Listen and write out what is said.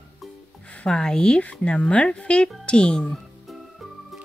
5, number 15.